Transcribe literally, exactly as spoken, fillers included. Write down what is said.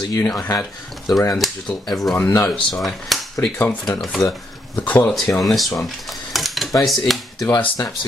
A unit I had, the Round Digital Everon Note, so I'm pretty confident of the, the quality on this one. Basically, device snaps.